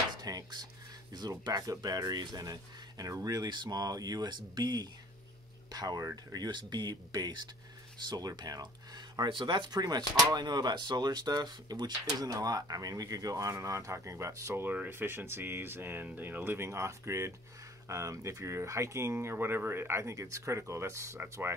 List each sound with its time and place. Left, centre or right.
0.1 s dishes: right
1.4 s speech: right
3.4 s speech: right
3.8 s speech: right
5.7 s speech: right
14.7 s speech: right